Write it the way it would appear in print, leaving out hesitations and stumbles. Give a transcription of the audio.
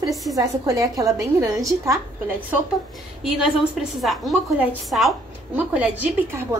Precisar, essa colher é aquela bem grande, tá? Colher de sopa. E nós vamos precisar uma colher de sal, uma colher de bicarbonato.